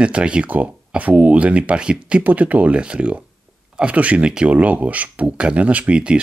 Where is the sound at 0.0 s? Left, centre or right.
Right.